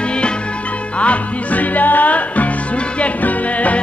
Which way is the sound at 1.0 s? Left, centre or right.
Left.